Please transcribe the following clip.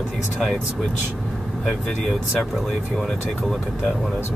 Northeast Heights, which I've videoed separately if you want to take a look at that one as well.